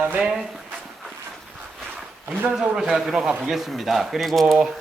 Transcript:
다음에 운전석으로 제가 들어가 보겠습니다. 그리고